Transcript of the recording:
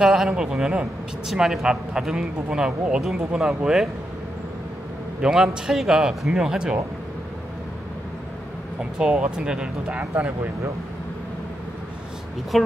하는 걸 보면은 빛이 많이 받은 부분하고 어두운 부분하고의 명암 차이가 극명하죠. 범퍼 같은 데들도 단단해 보이고요.